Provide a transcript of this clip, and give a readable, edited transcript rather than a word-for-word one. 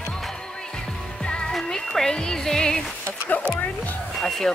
Me crazy. Let's go orange. I feel